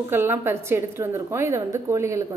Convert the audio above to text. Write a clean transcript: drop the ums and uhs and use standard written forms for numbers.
பூக்கள்லாம் பறித்து எடுத்துகிட்டு வந்திருக்கோம். இதை வந்து கோழிகளுக்கு.